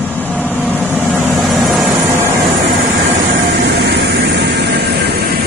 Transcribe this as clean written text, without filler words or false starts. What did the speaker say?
(no speech)